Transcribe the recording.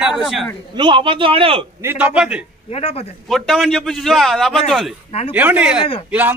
నువ్వు అబద్ధం ఆడావు, నీ తప్పది. కొట్టామని చెప్పి అది అబద్ధం. అది ఏమండి ఇలా.